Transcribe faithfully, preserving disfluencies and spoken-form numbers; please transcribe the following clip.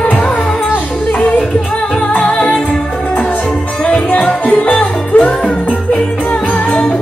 Mahligai cinta yang telah ku bina.